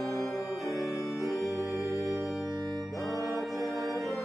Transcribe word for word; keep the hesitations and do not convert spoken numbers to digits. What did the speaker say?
Building me. God never.